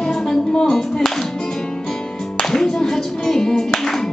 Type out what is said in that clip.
And more pain. Please don't hurt me again.